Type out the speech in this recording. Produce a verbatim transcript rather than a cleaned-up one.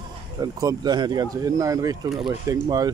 Dann kommt nachher die ganze Inneneinrichtung, aber ich denke mal,